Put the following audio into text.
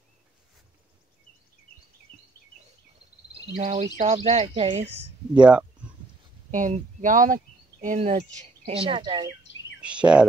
Now we solved that case. Yeah. And y'all in the shadow.